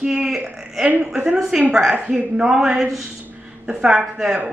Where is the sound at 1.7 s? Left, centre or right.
Centre.